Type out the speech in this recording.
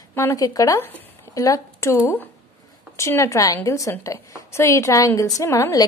మనకి ఇక్కడ ఇలా 2 చిన్న ట్రయాంగిల్స్ ఉంటాయి. సో ఈ ట్రయాంగిల్స్ని మనం